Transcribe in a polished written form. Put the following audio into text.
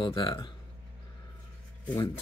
That went